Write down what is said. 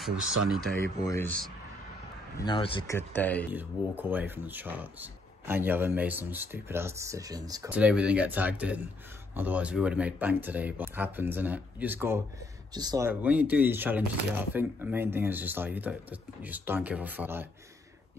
Full sunny day, boys. You know it's a good day. You just walk away from the charts and you haven't made some stupid ass decisions. Today we didn't get tagged in, otherwise we would have made bank today, but it happens, innit? You just go, just like when you do these challenges, yeah, I think the main thing is just like you just don't give a fuck. Like,